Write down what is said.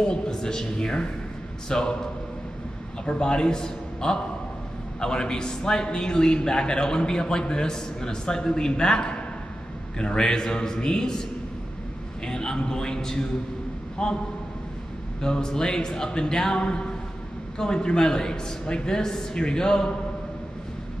Hold position here. So upper body's up. I want to be slightly leaned back. I don't want to be up like this. I'm going to slightly lean back. I'm going to raise those knees, and I'm going to hump those legs up and down, going through my legs like this. Here we go.